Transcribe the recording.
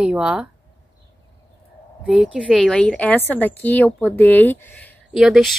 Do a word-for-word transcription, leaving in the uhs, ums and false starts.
Ó. Veio que veio. Aí essa daqui eu podei e eu deixei.